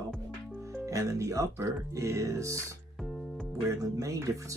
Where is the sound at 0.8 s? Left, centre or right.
Right.